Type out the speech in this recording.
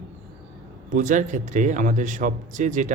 পূজার ক্ষেত্রে আমাদের সবচেয়ে যেটা